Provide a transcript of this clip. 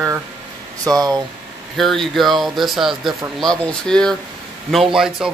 So here you go. This has different levels here. No lights over.